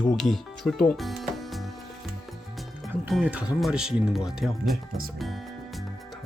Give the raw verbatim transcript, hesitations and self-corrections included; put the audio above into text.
이 호기 출동. 한 통에 다섯 마리씩 있는 것 같아요. 네, 맞습니다.